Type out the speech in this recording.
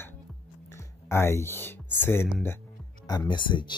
I send a message.